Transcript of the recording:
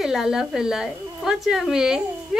লালা ফেলায়, পচা মেয়ে।